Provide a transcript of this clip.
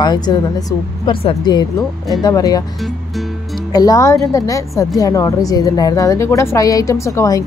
വാങ്ങിച്ചത്. നല്ല സൂപ്പർ സദ്യയായിരുന്നു. എന്താ പറയുക, എല്ലാവരും തന്നെ സദ്യയാണ് ഓർഡർ ചെയ്തിട്ടുണ്ടായിരുന്നത്. അതിന്റെ കൂടെ ഫ്രൈ ഐറ്റംസ് ഒക്കെ.